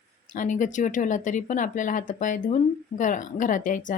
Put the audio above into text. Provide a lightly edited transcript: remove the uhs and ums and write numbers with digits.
आणि गच्चीवर ठेवला तरी पण आपल्याला हातपाय धुवून घरात यायचं.